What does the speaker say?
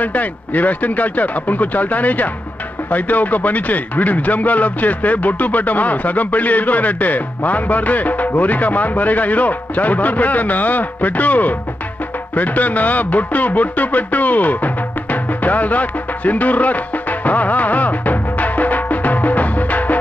Valentine, ये western culture अपन को चलता नहीं क्या? అయితే ఒక పని చేయి, వీడు నిజంగా లవ్ చేస్తే బొట్టు పెట్టమను, సగం పెళ్లి అయిపోయినట్టే. मांग भर दे, गोरी का मांग भरेगा हीरो। चल బొట్టు పెట్టన్నా, పెట్టు పెట్టన్నా, బొట్టు బొట్టు పెట్టు. चल रख, सिंदूर रख। हाँ हाँ हाँ।